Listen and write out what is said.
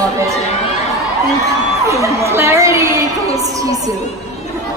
Clarity equals Jisoo.